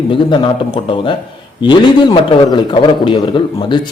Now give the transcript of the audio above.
மிகுந்த நாட்டம் கொண்டவங்க. எளிதில் மற்றவர்களை கவரக்கூடியவர்கள். மகிழ்ச்சி.